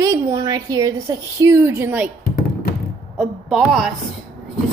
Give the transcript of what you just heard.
Big one right here that's like huge and like a boss. Just